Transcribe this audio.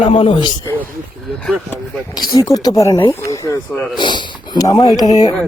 নামানো হয়েছে, কিছুই করতে পারে নাই। নামা এটারে।